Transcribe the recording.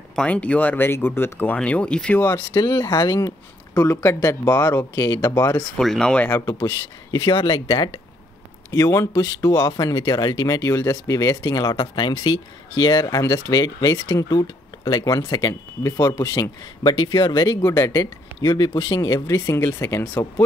Point, you are very good with Guan Yu. If you are still having to look at that bar, okay, the bar is full, now I have to push. If you are like that, you won't push too often with your ultimate. You will just be wasting a lot of time. See, here I'm just wasting 1 second before pushing. But if you are very good at it, you'll be pushing every single second. So